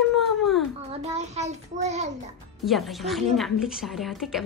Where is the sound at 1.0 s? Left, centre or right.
Right.